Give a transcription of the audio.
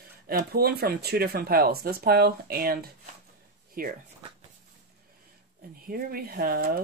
And I'm pulling from two different piles, this pile and here. And here we have